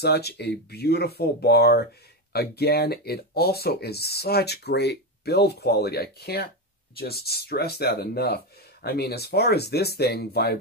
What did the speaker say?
Such a beautiful bar. Again, it also is such great build quality. I can't just stress that enough. I mean, as far as this thing